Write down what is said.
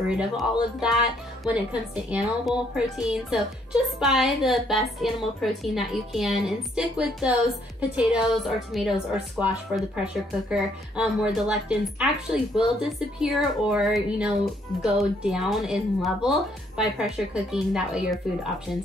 Rid of all of that when it comes to animal protein. So just buy the best animal protein that you can and stick with those potatoes or tomatoes or squash for the pressure cooker, where the lectins actually will disappear or, you know, go down in level by pressure cooking. That way your food options